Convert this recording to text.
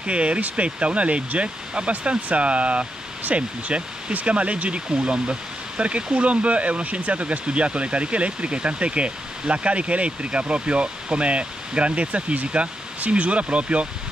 Che rispetta una legge abbastanza semplice che si chiama legge di Coulomb, perché Coulomb è uno scienziato che ha studiato le cariche elettriche, tant'è che la carica elettrica proprio come grandezza fisica si misura proprio